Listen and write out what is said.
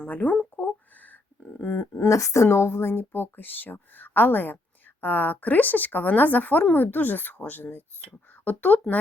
Малюнку, не встановлені поки що. Але кришечка, вона за формою дуже схожа на цю. Отут.